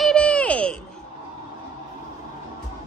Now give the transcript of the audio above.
It.